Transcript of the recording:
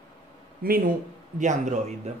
Menu di Android.